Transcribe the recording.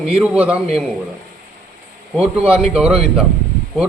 మీరు పోదాం, మేము పోదాం. కోర్టు వారిని గౌరవిద్దాం. కోర్టు.